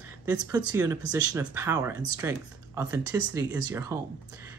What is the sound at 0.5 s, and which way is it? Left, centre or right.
Speech, centre.